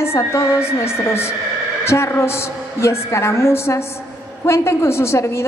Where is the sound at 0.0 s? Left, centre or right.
Left.